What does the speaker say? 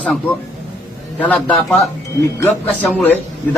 सांगतो, त्याला दापा. मी गप कशामुळे मी.